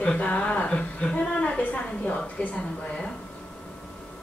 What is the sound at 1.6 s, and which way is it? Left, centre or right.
A woman's voice, left.